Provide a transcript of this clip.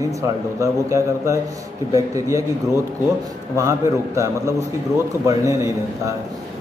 Salt होता है वो क्या करता है कि बैक्टीरिया की ग्रोथ को वहाँ पे रोकता है, मतलब उसकी ग्रोथ को बढ़ने नहीं देता है।